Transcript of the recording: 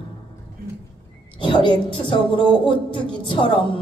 혈액투석으로 오뚜기처럼.